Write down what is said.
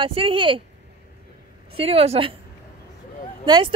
Сергей. Сережа. Nice.